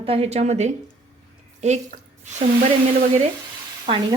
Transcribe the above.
आता ह्याच्यामध्ये एक 100 ml वगैरे पाणी.